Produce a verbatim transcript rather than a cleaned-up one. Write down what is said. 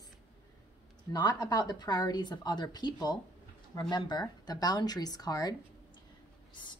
Not about the priorities of other people. Remember, the boundaries card.